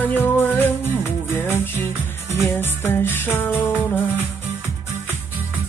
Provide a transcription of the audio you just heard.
Aniołem, mówię ci, jesteś szalona.